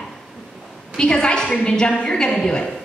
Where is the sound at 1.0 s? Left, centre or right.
Centre.